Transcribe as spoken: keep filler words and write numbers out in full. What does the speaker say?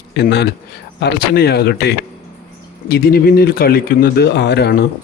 എന്നാൽ അർച്ചനയാകട്ടെ ഇതിന് പിന്നിൽ കളിക്കുന്നത് ആരാണ്?